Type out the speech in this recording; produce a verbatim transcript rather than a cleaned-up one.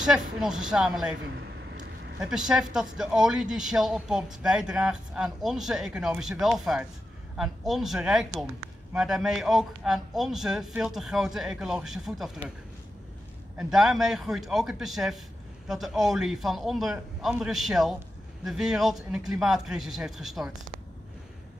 Besef in onze samenleving. Het besef dat de olie die Shell oppompt bijdraagt aan onze economische welvaart, aan onze rijkdom, maar daarmee ook aan onze veel te grote ecologische voetafdruk. En daarmee groeit ook het besef dat de olie van onder andere Shell de wereld in een klimaatcrisis heeft gestort.